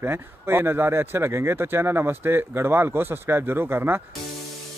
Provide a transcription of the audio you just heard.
हैं। तो ये नज़ारे अच्छे लगेंगे तो चैनल नमस्ते गढ़वाल को सब्सक्राइब जरूर करना।